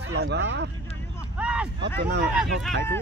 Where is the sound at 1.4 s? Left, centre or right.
Centre.